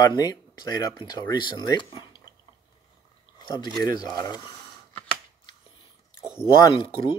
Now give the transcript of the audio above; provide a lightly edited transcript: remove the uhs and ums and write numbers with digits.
Rodney played up until recently. Love to get his auto. Juan Cruz.